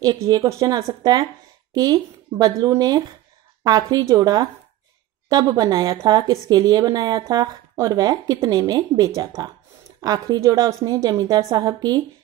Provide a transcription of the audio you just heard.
एक ये क्वेश्चन आ सकता है कि बदलू ने आखिरी जोड़ा कब बनाया था, किसके लिए बनाया था और वह कितने में बेचा था। आखिरी जोड़ा उसने जमींदार साहब की।